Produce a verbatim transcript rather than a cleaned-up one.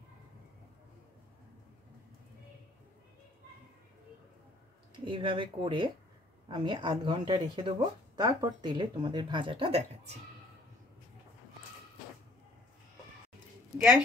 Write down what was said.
এইভাবে করে আমি আধ ঘন্টা রেখে দেবো, তারপর তেলে তোমাদের ভাজাটা দেখাচ্ছি। গ্যাস।